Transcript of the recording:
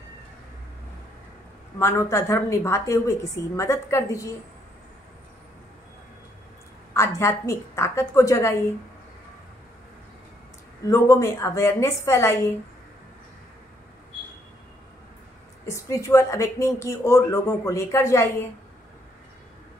मानवता धर्म निभाते हुए किसी की मदद कर दीजिए, आध्यात्मिक ताकत को जगाइए, लोगों में अवेयरनेस फैलाइए, स्पिरिचुअल अवेकनिंग की ओर लोगों को लेकर जाइए।